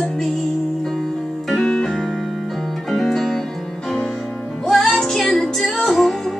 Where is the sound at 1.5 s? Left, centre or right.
Centre.